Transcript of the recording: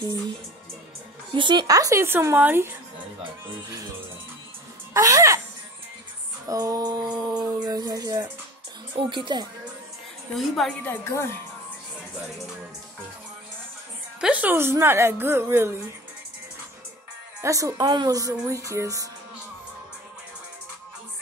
You see, I seen somebody. There's like three people over there. Aha! Oh, gotta catch that. Oh, get that. Yo, he about to get that gun. So you gotta go to work with pistol. Pistol's not that good, really. That's almost the weakest.